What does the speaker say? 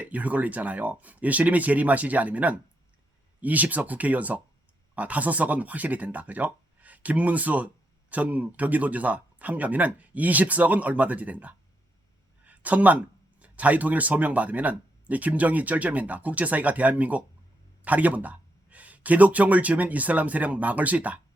열거를 있잖아요. 예수님이 재림하시지 않으면은 20석 국회의원석, 5석은 확실히 된다. 그죠? 김문수 전 경기도지사 합류하면은 20석은 얼마든지 된다. 천만 자유통일 서명 받으면은 김정희 쩔쩔맨다. 국제사회가 대한민국 다르게 본다. 기독청을 지으면 이슬람 세력 막을 수 있다.